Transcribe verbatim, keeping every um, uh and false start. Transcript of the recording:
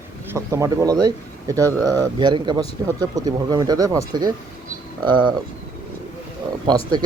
শক্ত মাটি বলা যায়। এটার বিয়ারিং ক্যাপাসিটি হচ্ছে প্রতি বর্গমিটারে পাঁচ থেকে পাঁচ থেকে।